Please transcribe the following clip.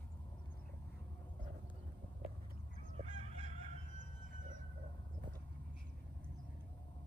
(no speech)